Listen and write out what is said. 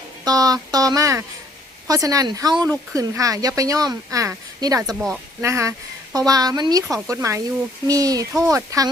ต่อต่อมา เพราะฉะนั้นเฮาลุกขึ้นค่ะ อย่าไปยอมนิดาจะบอกนะคะ เพราะว่ามันมีข้อกฎหมายอยู่ มีโทษทั้ง